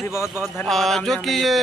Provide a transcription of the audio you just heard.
बहुत बहुत धन्यवाद। जो कि ये।